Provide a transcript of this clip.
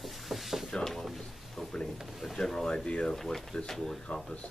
John, while he's opening a general idea of what this will encompass.